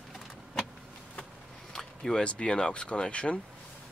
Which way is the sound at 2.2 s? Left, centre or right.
Centre.